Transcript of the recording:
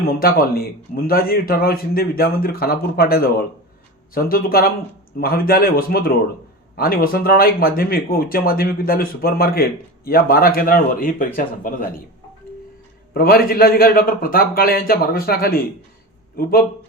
Mamata colony, Munjaji Vitthalrao Shinde विद्यामंदिर खानापूर फाट्याजवळ, संत तुकाराम महाविद्यालय Vasmat road आणि वसंतराव नाईक माध्यमिक व उच्च माध्यमिक विद्यालय सुपर मार्केट या 12 केंद्रांवर ही परीक्षा संपन्न झाली. प्रभारी जिल्हाधिकारी डॉक्टर प्रताप काळे यांच्या मार्गदर्शनाखाली उप